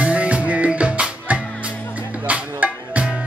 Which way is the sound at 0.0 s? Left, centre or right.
Right.